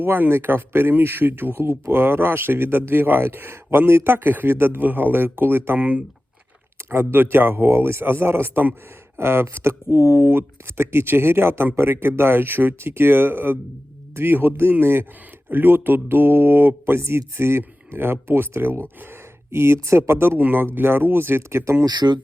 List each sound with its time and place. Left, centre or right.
0.0 s speech: right
5.8 s speech: right
6.7 s speech: right
20.4 s speech: right
21.6 s speech: right